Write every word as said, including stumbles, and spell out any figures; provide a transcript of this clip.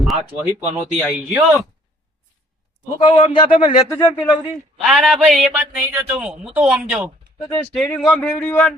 આ ચોહી પનોતી આવી ગયો. હું કહું, આમ જાતો મેં લેતો જાય પેલા સુધી. ના ના ભાઈ, એ બાત નહીં જતો હું હું તો આમ જાઉં. તો તે સ્ટેરિંગ આમ ફેવડ્યું હોય.